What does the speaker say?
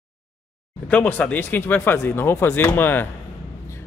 Então, moçada, é isso que a gente vai fazer. Nós vamos fazer uma